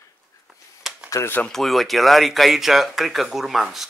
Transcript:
Trebuie să-mi pui ochelarii, că aici, cred că gurmand.